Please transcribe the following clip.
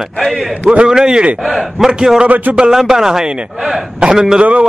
Wuxuuna yidhi markii horeba Jubbaland baan ahayne Axmed Madoobe.